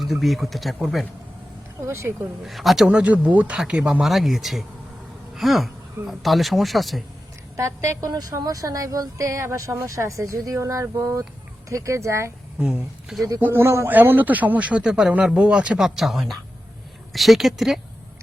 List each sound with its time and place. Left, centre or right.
0.0 s speech: centre
1.8 s a woman's voice: right
2.4 s speech: centre
7.5 s a woman's voice: right
12.5 s speech: centre
13.4 s speech: right; by 15.9 s centre
16.0 s speech: centre